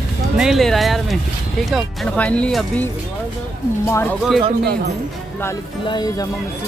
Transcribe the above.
नहीं ले रहा यार मैं, ठीक है। एंड फाइनली अभी मार्केट में हूँ, लाल किला ये जामा मस्जिद।